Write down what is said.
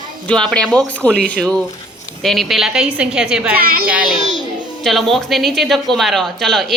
જો આપણે આ બોક્સ ખોલીશું, તેની પહેલા કઈ સંખ્યા છે ભાઈ? 40. ચલો, બોક્સને નીચે ધક્કો મારો. ચલો.